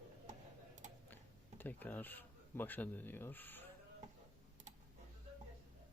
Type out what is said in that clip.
Tekrar başa dönüyor.